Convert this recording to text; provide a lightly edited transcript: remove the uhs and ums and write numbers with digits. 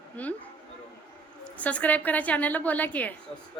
Subscribe करा चॅनलला, बोला की.